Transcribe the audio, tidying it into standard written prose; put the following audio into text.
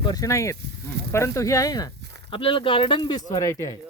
वर्ष नाही आहेत, परंतु ही आहे ना आपल्याला garden base variety आहे.